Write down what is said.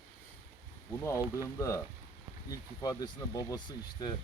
Bunu aldığında ilk ifadesinde babası işte.